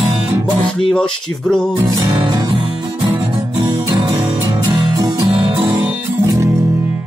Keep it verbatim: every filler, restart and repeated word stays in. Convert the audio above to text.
możliwości w bród.